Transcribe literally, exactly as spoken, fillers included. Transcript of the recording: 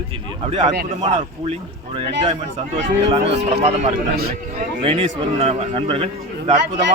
அப்படியே அற்புதமான ஒரு கூலிங், ஒரு என்ஜாய்மெண்ட், சந்தோஷம் எல்லாமே ஒரு பிரமாதமாக இருக்குது நண்பர்களே. வெனிஸ் வரும் ந- நண்பர்கள் இந்த அற்புதமான.